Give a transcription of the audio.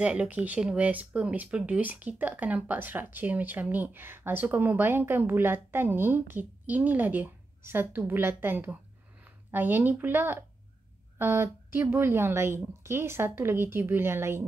Location where sperm is produced, kita akan nampak structure macam ni. So kamu bayangkan bulatan ni, inilah dia satu bulatan tu. Yang ni pula tubule yang lain. Okay, satu lagi tubule yang lain.